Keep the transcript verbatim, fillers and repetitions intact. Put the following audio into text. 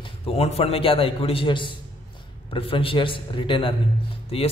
तो own fund में क्या था? Equity shares, preference shares, retain earning. तो ये।